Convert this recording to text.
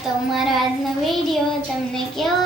તો મારો આજનો વિડીયો તમને કેવો